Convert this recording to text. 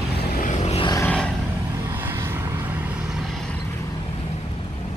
(no speech)